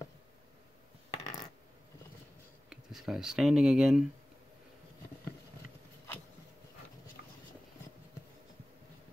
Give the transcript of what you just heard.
Get this guy standing again.